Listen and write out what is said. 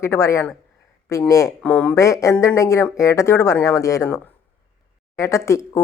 പറയാണ്, പിന്നെ മുമ്പേ എന്തുണ്ടെങ്കിലും ഏട്ടത്തിയോട് പറഞ്ഞാൽ മതിയായിരുന്നു. ഏട്ടത്തി.